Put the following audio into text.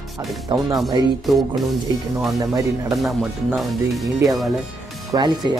அதுக்கு தகுந்த மாதிரி தோக்கணும், ஜெயிக்கணும், அந்த மாதிரி நடந்தால் மட்டும்தான் வந்து இந்தியாவால் குவாலிஃபை.